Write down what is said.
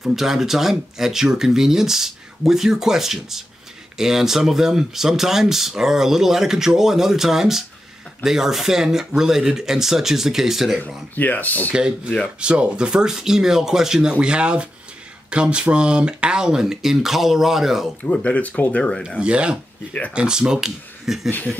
From time to time at your convenience with your questions. And some of them sometimes are a little out of control, and other times they are Fenn related, and such is the case today, Ron. Yes. Okay? Yeah. So the first email question that we have comes from Alan in Colorado. Ooh, I bet it's cold there right now. Yeah. Yeah. And smoky.